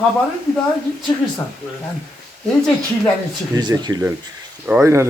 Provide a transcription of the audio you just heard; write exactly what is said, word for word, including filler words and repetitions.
Kabarır, bir daha çıkırsan. Yani iyice kirlenir çıkırsan. İyice kirlenip çıkıyor. Aynen.